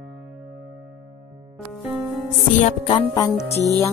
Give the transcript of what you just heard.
Siapkan panci yang